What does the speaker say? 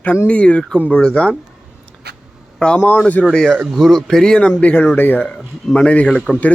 தண்ணீர் இருக்கும் பொழுதுதான் ராமானுஜருடைய குரு பெரிய நம்பிகளுடைய மனைவிகளுக்கும் திரு.